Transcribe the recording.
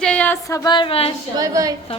Yaz haber ver. Bay bay.